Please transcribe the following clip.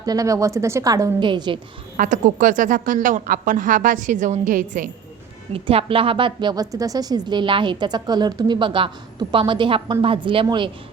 आपल्याला व्यवस्थित असे काढून घ्यायचे. आता कुकरचा झाकण लावून आपण हा भात शिजवून घ्यायचा आहे. इथे आपला हा भात व्यवस्थित असा शिजलेला आहे. त्याचा कलर तुम्ही बघा, तुपामध्ये हा आपण भाजल्यामुळे.